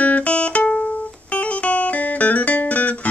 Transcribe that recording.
(no speech)